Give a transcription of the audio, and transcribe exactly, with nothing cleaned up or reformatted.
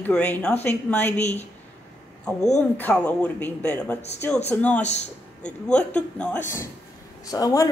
Green. I think maybe a warm colour would have been better, but still it's a nice, it worked, looked nice. So I wonder.